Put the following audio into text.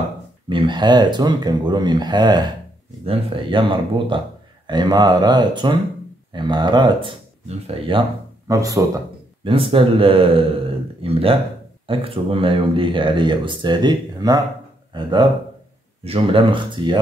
ممحاة كنقولوا ممحاه، إذن فهي مربوطة. عمارات عمارات، إذن فهي مبسوطة. بالنسبة للإملاء، أكتب ما يمليه علي أستاذي. هنا هذا جملة من اختيار.